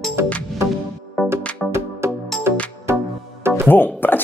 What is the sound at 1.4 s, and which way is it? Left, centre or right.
Music, left.